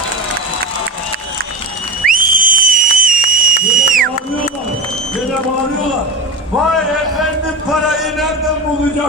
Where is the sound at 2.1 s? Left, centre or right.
Right.